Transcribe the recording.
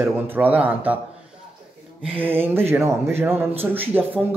contro l'Atalanta. E invece no, non sono riusciti a fare un